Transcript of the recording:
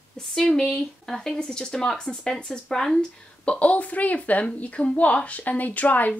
the Sumee, and I think this is just a Marks and Spencer's brand. But all three of them you can wash and they dry